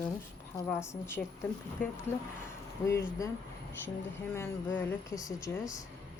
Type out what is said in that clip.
Havasını çektim pipetle. Bu yüzden şimdi hemen böyle keseceğiz.